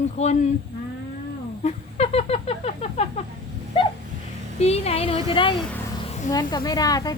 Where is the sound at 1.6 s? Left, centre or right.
Left.